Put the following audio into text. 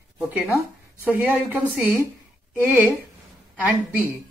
Okay, na? So here you can see A and B.